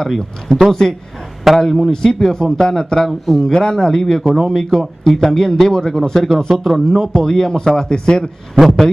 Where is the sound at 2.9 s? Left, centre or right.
Centre.